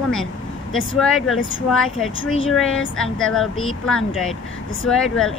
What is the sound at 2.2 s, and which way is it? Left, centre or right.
Speech, left.